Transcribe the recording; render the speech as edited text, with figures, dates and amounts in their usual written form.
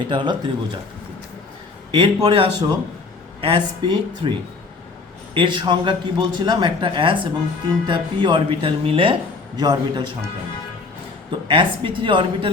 এটা হলো ত্রিভুজ আকৃতি। এরপরে আসো sp3। এর সংজ্ঞা কি বলছিলাম? একটা এস এবং তিনটা পি অরবিটাল মিলে যে অরবিটাল সংক্রামক। তো sp3 orbital.